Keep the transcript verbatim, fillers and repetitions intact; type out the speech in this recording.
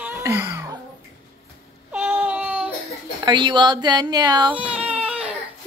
Are you all done now?